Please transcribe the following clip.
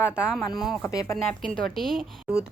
తర్వాత మనము ఒక పేపర్ నాప్కిన్ తోటి టూత్.